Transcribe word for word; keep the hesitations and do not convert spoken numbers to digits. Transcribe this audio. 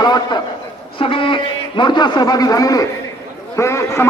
मला वाटतं सगळे मोर्चात सहभागी झालेले हे.